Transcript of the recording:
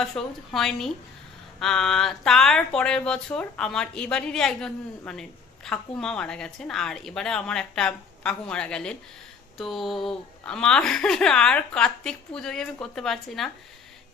শৌচ হয়নি। তার পরের বছর আমার এবারেরই একজন মানে ঠাকুমা মারা গেছেন, আর এবারে আমার একটা কাকু মারা গেলেন। তো আমার আর কার্তিক পুজোই আমি করতে পারছি না।